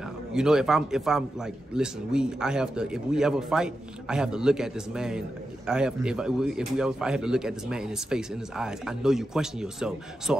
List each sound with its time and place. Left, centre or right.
0.3 s a man's voice: centre